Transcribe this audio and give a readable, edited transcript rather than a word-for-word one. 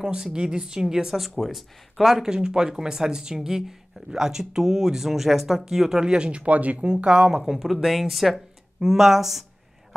Conseguir distinguir essas coisas. Claro que a gente pode começar a distinguir atitudes, um gesto aqui, outro ali, a gente pode ir com calma, com prudência, mas